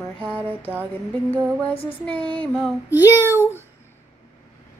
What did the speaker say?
Had a dog and Bingo was his name, oh. You.